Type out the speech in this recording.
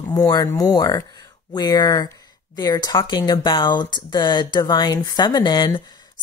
More and more, where they're talking about the divine feminine.